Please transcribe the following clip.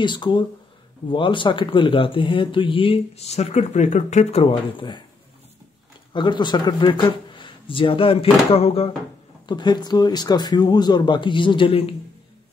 इसको wall socket में लगाते हैं तो ये circuit breaker trip करवा देता है। अगर तो सर्किट ब्रेकर ज़्यादा एम्पियर का होगा तो फिर तो इसका फ्यूज़ और बाकी चीज़ें जलेंगी।